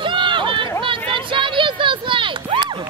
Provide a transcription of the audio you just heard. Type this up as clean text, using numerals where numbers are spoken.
Come on, Sunshine, use those legs.